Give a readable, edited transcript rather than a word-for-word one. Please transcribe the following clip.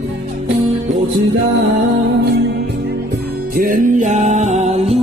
我知道天涯路。